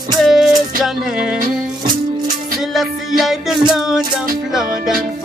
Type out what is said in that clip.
Praise your name. Selassie I the Lord of Lord and